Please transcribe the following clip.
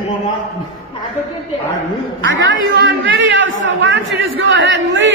Have a good day. I got you on video, so why don't you just go ahead and leave?